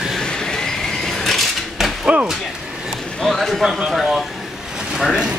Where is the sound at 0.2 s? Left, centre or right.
Centre.